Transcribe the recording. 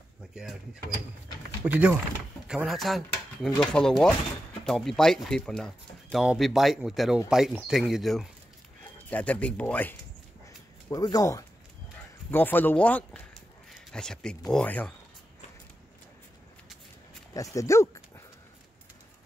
Look at him, he's waiting. What you doing? Coming outside? You gonna go for a little walk? Don't be biting people now. Don't be biting with that old biting thing you do. That's a big boy. Where we going? Going for the walk? That's a big boy, huh? That's the Duke.